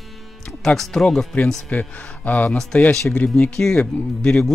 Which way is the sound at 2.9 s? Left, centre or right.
Centre.